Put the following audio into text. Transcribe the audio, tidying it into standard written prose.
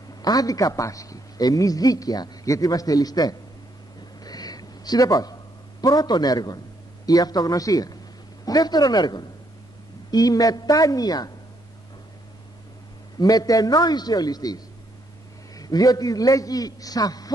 Άδικα πάσχει, εμείς δίκαια, γιατί είμαστε ληστές. Συνεπώς, πρώτον έργον η αυτογνωσία. Δεύτερον έργον η μετάνοια. Μετενόησε ο ληστής, διότι λέγει σαφώς.